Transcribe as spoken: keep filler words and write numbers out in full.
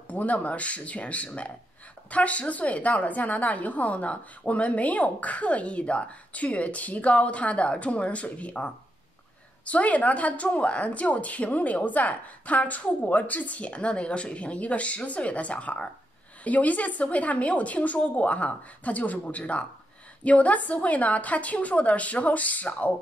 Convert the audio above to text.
不那么十全十美。他十岁到了加拿大以后呢，我们没有刻意的去提高他的中文水平，所以呢，他中文就停留在他出国之前的那个水平。一个十岁的小孩儿，有一些词汇他没有听说过哈，他就是不知道；有的词汇呢，他听说的时候少。